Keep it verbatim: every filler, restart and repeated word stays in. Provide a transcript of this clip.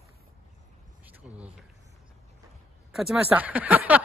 一言だぜ。勝ちました。